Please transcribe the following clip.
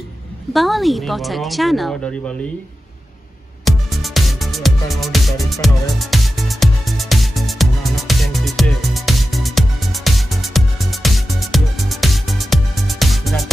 Bali Botak Channel. Dari Bali. Nanti akan mau ditarikan oleh anak-anak CMCC. Yuk, kita.